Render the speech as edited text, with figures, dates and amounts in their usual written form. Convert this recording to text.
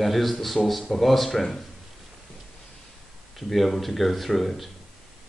That is the source of our strength to be able to go through it.